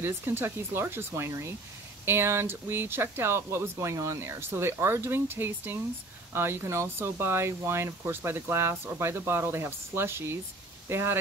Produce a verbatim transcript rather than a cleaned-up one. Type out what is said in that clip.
It is Kentucky's largest winery, and we checked out what was going on there. So they are doing tastings. Uh, you can also buy wine, of course, by the glass or by the bottle. They have slushies. They had